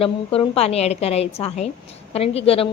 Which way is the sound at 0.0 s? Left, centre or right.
Left.